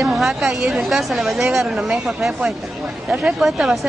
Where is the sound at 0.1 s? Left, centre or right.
Centre.